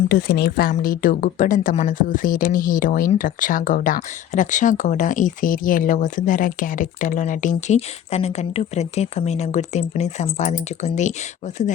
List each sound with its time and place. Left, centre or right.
0.1 s speech: left